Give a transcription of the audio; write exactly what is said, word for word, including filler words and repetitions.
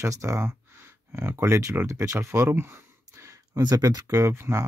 Aceasta colegilor de pe cel forum, însă pentru că na,